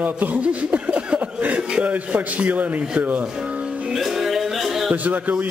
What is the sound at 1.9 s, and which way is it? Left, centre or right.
Speech, right.